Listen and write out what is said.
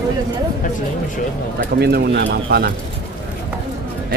Está comiendo una manzana.